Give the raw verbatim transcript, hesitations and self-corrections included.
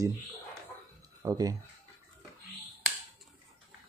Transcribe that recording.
Oke.